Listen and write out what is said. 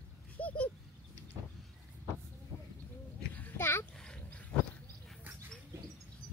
That.